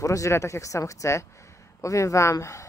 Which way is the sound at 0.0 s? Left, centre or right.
Left.